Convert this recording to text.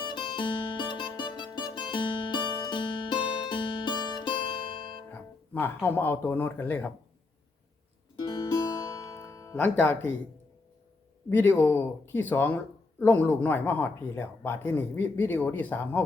ครับมาเฮามาเอาตัวโน้ตกันเลยครับ หลังจากที่ วิดีโอที่2ลงลูกน้อยมาฮอดพีแล้ว บาดที่นี่วิดีโอที่3เฮา